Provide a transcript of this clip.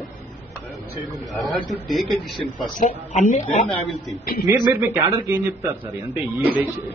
I have to take a decision first. Then I will think. మీరు మీ క్యాడర్కి ఏం చెప్తారు sir? అంటే ఈ